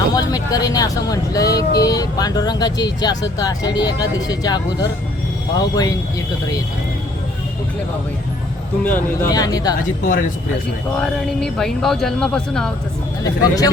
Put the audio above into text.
अमोल मिटकरीने असं म्हटलंय की पांडुरंगाची इच्छा असेल तर आषाढी एकादशीच्या अगोदर भाऊ बहीण एकत्र येतात. कुठले भाऊ बहीण? तुम्ही आणि मी आणि दादा. अजित पवार आणि सुप्रिया सुळे. अजित पवार आणि मी बहीण भाऊ जन्मापासून आहोतच. आणि पक्ष.